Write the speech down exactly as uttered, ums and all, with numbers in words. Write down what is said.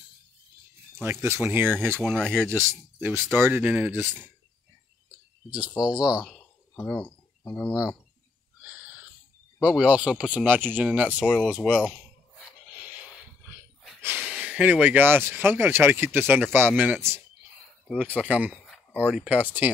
Like this one here. Here's one right here. Just, it was started and it just, it just falls off. I don't, I don't know. But we also put some nitrogen in that soil as well. Anyway, guys, I'm gonna try to keep this under five minutes. It looks like I'm already past ten.